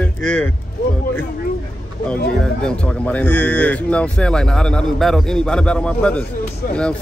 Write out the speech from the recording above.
Yeah. Oh yeah, that's them talking about interviews. Yeah. You know what I'm saying? Like, I done battled anybody. I done battled my brothers. You know what I'm